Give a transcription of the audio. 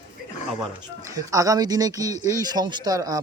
আবার আসবো। আগামী দিনে কি এই সংস্থার?